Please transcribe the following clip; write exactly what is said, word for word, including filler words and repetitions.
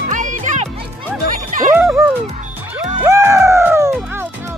Woohoo! Woo! Out, out.